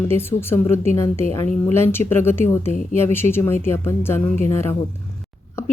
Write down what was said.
सुख समृद्धी नांदते आणि मुलांची प्रगती होते याविषयीची माहिती आपण जाणून घेणार आहोत.